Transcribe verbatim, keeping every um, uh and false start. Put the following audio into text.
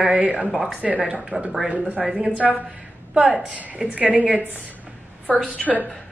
I unboxed it and I talked about the brand and the sizing and stuff, but it's getting its first trip.